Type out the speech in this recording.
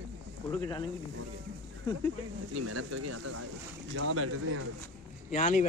Photo खिंचाने के लिए। इतनी मेहनत करके यहाँ तक आए। यहाँ बैठे थे, यहाँ। यहाँ नहीं।